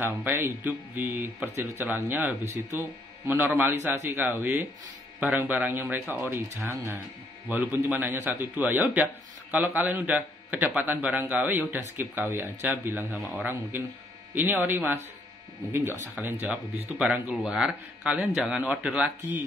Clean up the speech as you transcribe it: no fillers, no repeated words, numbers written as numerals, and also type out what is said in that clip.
Sampai hidup di percil-cilannya, habis itu menormalisasi KW, barang-barangnya mereka ori. Jangan. Walaupun cuma hanya satu dua, ya udah. Kalau kalian udah kedapatan barang KW, ya udah skip KW aja, bilang sama orang mungkin ini ori mas, mungkin nggak usah kalian jawab. Habis itu barang keluar, kalian jangan order lagi.